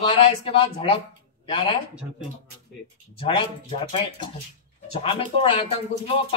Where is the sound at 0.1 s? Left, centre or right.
Left.